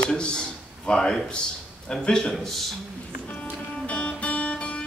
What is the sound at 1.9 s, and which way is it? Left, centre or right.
Speech, centre.